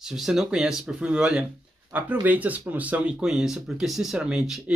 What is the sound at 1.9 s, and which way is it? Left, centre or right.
Speech, right.